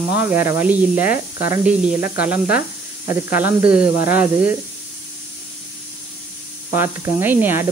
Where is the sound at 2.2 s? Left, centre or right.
Centre.